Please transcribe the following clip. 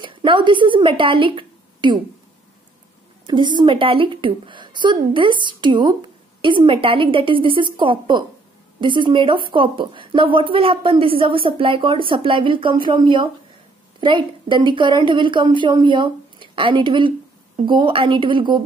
Now this is metallic tube. This is metallic tube. So this tube is metallic, that is, this is copper. This is made of copper. Now what will happen? This is our supply cord. Supply will come from here, right? Then the current will come from here and it will go and it will go.